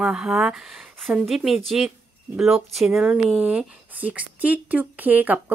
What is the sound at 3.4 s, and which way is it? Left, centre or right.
Speech, right.